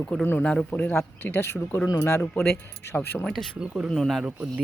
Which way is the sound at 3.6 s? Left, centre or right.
Centre.